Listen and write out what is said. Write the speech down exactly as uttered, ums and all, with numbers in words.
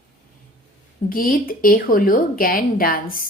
গীত এ হলো জ্ঞান ডান্স।